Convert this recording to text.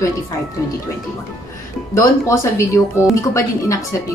25, 2021. Doon po sa video ko, hindi ko pa din inaccept.